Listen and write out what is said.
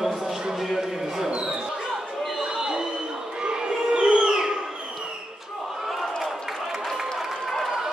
צריך שתהיה וזהו.